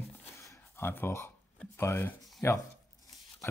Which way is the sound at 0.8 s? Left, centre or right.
Left.